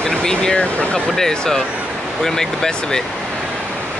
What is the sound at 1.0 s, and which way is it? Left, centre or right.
Speech, centre.